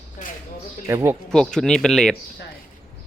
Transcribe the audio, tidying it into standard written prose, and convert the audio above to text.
ใช่ตัวรถเป็น แต่พวกชุดนี้เป็นเลส ใช่